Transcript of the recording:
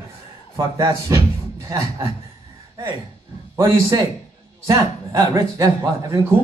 Fuck that shit. Hey, what do you say? Sam, Rich, yeah, what, everything cool?